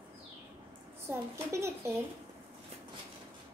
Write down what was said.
So I'm keeping it in.